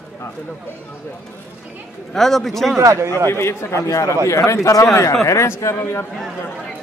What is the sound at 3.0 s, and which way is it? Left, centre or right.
A man's voice, left.